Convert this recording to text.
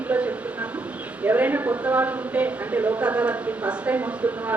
చెప్తున్నాము, ఎవరైనా కొత్త వాళ్ళు ఉంటే, అంటే లోక్ అదాలత్కి ఫస్ట్ టైం వస్తున్న వాళ్ళు.